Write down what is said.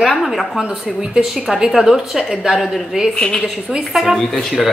Mi raccomando, seguiteci, Carlita Dolce e Dario Del Re, seguiteci su Instagram. Seguiteci ragazzi.